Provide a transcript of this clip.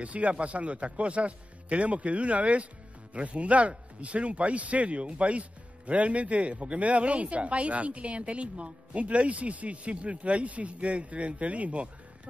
Que siga pasando estas cosas, tenemos que de una vez refundar y ser un país serio, un país realmente, porque me da bronca. Un país sin clientelismo. Un país sin clientelismo.